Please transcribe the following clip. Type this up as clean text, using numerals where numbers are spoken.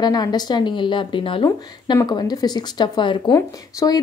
Understanding இல்லை அப்படின்னாலும் நமக்கு வந்து ஃபிசிக்ஸ் டஃப்பாக இருக்கும். ஸோ.